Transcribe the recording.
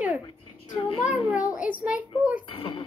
Tomorrow is my fourth.